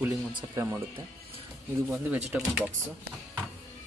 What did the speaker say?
Cooling ಒಂದು supply ಮಾಡುತ್ತೆ. ಇದು ಬಂದು ವೆಜಿಟೇಬಲ್ ಬಾಕ್ಸು.